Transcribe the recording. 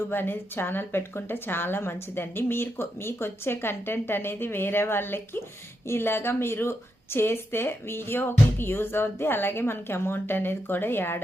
అనేది ఛానల్ పెట్టుకుంటే చాలా మంచిదండి. మీకు వచ్చే కంటెంట్ అనేది వేరే వాళ్ళకి ఇలాగా మీరు చేస్తే వీడియో ఒకరికి యూజ్ అవుద్ది, అలాగే మనకి అమౌంట్ అనేది కూడా యాడ్.